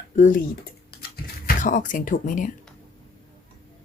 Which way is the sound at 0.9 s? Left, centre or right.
Left.